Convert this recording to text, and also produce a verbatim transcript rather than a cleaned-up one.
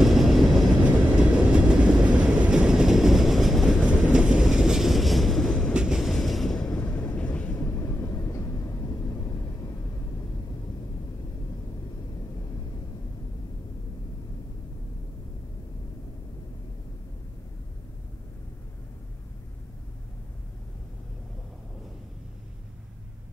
(no speech)